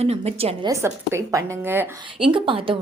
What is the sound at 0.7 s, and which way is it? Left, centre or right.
A woman's voice, right.